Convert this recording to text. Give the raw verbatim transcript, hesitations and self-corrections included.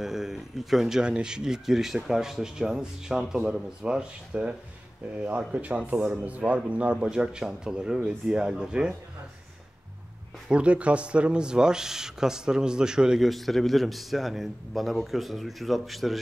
İlk önce hani şu ilk girişte karşılaşacağınız çantalarımız var. İşte e, arka çantalarımız var. Bunlar bacak çantaları ve diğerleri. Burada kaslarımız var. Kaslarımızı da şöyle gösterebilirim size. Hani bana bakıyorsanız üç yüz altmış derece.